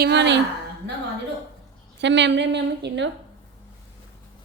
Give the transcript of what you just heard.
มานี่ น้ำหมอนี่ลูก ใช่แมมเรียกแมมไม่กินดู